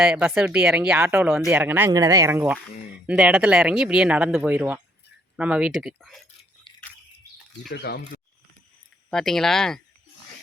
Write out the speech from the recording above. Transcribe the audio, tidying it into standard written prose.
பஸ்ஸை விட்டு இறங்கி ஆட்டோவில் வந்து இறங்குனா இங்கே தான் இறங்குவோம். இந்த இடத்துல இறங்கி இப்படியே நடந்து போயிடுவோம் நம்ம வீட்டுக்கு. வீட்டை காமிச்சு. பார்த்தீங்களா?